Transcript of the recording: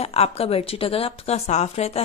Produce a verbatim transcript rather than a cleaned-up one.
आपका बेडशीट अगर आपका साफ रहता है।